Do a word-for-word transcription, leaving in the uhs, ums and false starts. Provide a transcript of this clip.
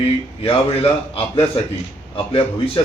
यावेळेला आपल्यासाठी, आपल्या भविष्यासाठी.